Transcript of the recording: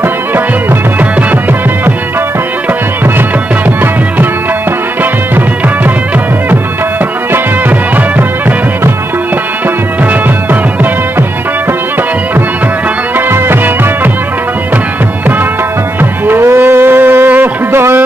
او خدایا.